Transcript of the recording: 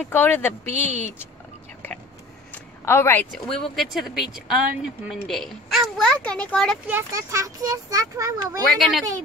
Go to the beach. Okay. All right, we will get to the beach on Monday. And we're gonna go to Fiesta, Texas. That's why we're gonna.